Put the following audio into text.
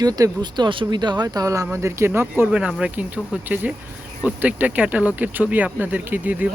ভিডিওতে বুঝতে অসুবিধা হয় তাহলে আমাদেরকে নক করবেন, আমরা কিন্তু হচ্ছে যে প্রত্যেকটা ক্যাটালগের ছবি আপনাদেরকে দিয়ে দিব।